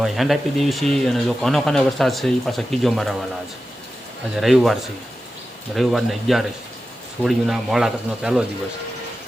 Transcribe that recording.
Hand આપી દેવી છે. અને જો કોનો કોને વરસાદ છે એ પાછો કીજો મારા વાલા. આજે રવિવાર છે, રવિવારને 11 સોળીના મોળાકતનો પહેલો દિવસ.